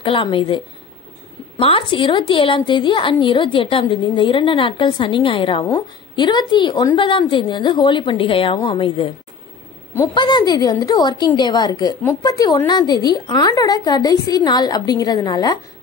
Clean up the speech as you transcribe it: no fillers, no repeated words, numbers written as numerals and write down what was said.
அமையுது. மார்ச் 27ஆம் தேதி அண்ட் 28ஆம் தேதி இந்த 2 நாட்கள் சனி ஞாயிறாவும், 29ஆம் தேதி வந்து ஹோலி பண்டிகையாகவும் அமையுது. 30ஆம் தேதி வந்துட்டு ஒர்க்கிங் டேவா இருக்கு. 31ஆம் தேதி ஆண்டோட கடைசி நாள் அப்படிங்கிறதுனால.